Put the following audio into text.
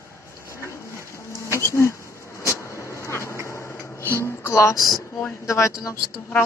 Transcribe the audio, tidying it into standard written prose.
Можна? Клас. Ой, давайте нам 100 грам.